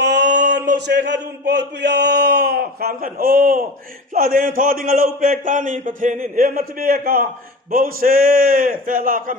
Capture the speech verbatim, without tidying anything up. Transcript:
Mose kha dun pol puya khang khan o la deng tho ding alo pek ta ni pathenin e mat be ka bo se fela ka.